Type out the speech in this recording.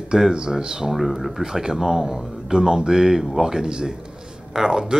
Thèses sont le plus fréquemment demandées ou organisées? Alors, deux